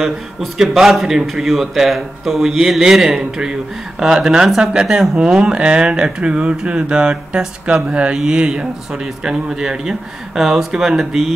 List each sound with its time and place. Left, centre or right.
0.0 s speech: centre